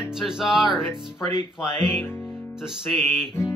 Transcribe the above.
Answers are, it's pretty plain to see.